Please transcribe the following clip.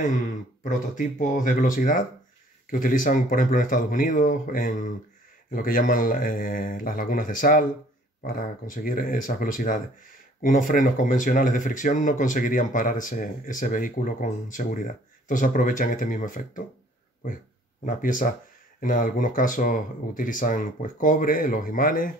En prototipos de velocidad que utilizan, por ejemplo, en Estados Unidos, en lo que llaman las lagunas de sal, para conseguir esas velocidades. Unos frenos convencionales de fricción no conseguirían parar ese vehículo con seguridad. Entonces aprovechan este mismo efecto. Pues una pieza, en algunos casos utilizan pues cobre, los imanes.